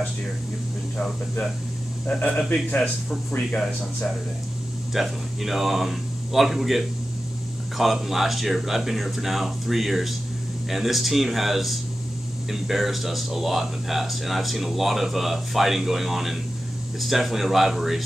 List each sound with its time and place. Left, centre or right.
2.0 s speech: left
4.9 s speech: centre